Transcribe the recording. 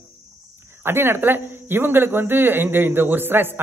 அதே நேரத்தில் இவங்களுக்கு வந்து இந்த ஒரு ஸ்ட்ரெஸ்.